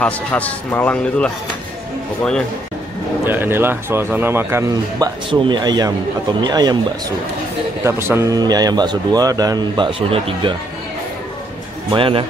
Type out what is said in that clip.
Khas-khas Malang gitulah pokoknya. Ya, inilah suasana makan bakso mie ayam atau mie ayam bakso. Kita pesan mie ayam bakso 2 dan baksonya 3. Lumayan ya.